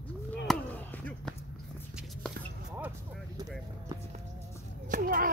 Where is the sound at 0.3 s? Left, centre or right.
Centre.